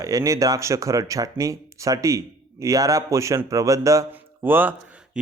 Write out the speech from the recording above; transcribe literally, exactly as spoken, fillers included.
यांनी द्राक्ष खरड छाटणीसाठी यारा पोषण प्रबंध व.